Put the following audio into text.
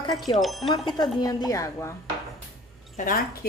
Aqui, ó, uma pitadinha de água. Pra quê?